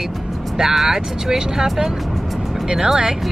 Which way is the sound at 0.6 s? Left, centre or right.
Centre.